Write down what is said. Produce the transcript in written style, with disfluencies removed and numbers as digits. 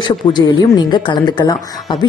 பூஜையிலையும் நீங்க கலந்துக்கலாம்.